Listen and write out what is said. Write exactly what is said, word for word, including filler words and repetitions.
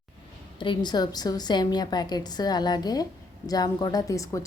Rin soaps, సేమియా packets, అలాగే jam కూడా తీసుకొచ్చాను.